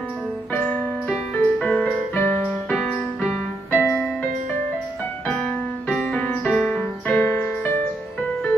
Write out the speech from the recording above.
(no speech)